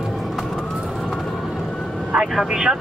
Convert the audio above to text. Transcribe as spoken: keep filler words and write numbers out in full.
I copy.